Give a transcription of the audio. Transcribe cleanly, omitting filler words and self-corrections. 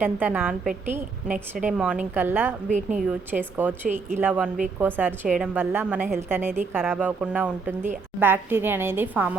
అంతా నానపెట్టి next day morning కల్లా వీటిని యూజ్ చేసుకోవచ్చు. ఇలా 1 వీక్ ఒకసారి చేయడం వల్ల మన హెల్త్ అనేది ఖరాబ్ అవ్వకుండా ఉంటుంది. బ్యాక్టీరియా అనేది ఫామ్.